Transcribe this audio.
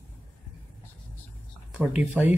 45।